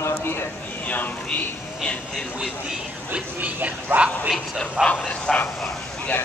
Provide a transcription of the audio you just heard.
Up here, Young D, and then with D, with me, Rock Big the Power. We got.